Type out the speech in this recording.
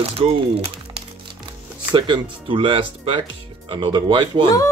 Let's go. Second to last pack, another white one.